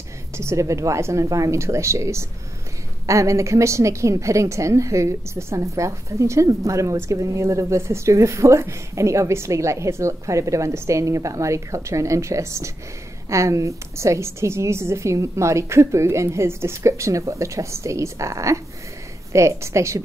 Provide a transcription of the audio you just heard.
To sort of advise on environmental issues. And the Commissioner, Ken Piddington, who is the son of Ralph Piddington, Marama was giving me a little of this history before, and he obviously has quite a bit of understanding about Māori culture and interest. So he uses a few Māori kupu in his description of what the trustees are, that they should